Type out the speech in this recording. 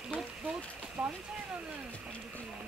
너 많이 차이 나는 남자.